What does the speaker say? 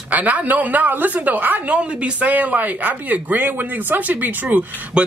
And I know, nah, listen though, I normally be saying like, I be agreeing with niggas. Some shit be true, but